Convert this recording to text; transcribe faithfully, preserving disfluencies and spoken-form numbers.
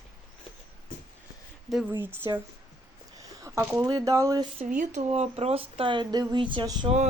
Дивіться. А коли дали світло, просто дивіться, що.